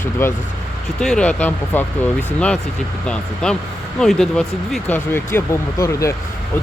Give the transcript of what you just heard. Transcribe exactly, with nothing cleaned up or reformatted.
двадцять чотири, а там по факту вісімнадцять і п'ятнадцять. Там, ну, йде двадцять два, кажу, як є, бо мотор йде.